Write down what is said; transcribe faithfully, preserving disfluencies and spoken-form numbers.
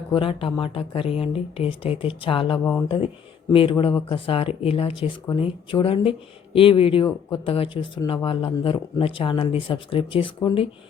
కూర టమాటా కర్రీ అండి. టేస్ట్ అయితే చాలా బాగుంటుంది. మీరు కూడా ఒక్కసారి ఇలా చేసుకొని చూడండి. ఈ వీడియో కొత్తగా చూస్తున్న వాళ్ళందరూ నా ఛానల్ని సబ్స్క్రైబ్ చేసుకోండి.